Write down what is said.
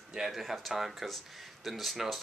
Yeah, I didn't have time because then the snow